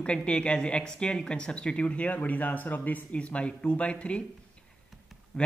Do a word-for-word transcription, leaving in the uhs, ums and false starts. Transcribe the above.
You can take as a x square, you can substitute here. What is the answer of this is my two by three.